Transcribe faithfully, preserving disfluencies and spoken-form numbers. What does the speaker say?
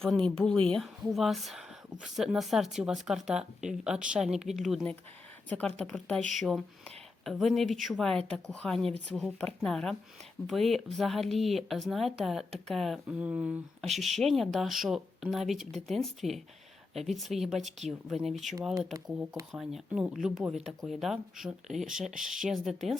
Вони були у вас. На серці у вас карта "Отшельник", відлюдник. Це карта про те, що ви не відчуваєте кохання від свого партнера. Ви взагалі, знаєте, таке м, ощущення, да, що навіть в дитинстві від своїх батьків ви не відчували такого кохання, ну, любові такої, да, що ще, ще з дитинства.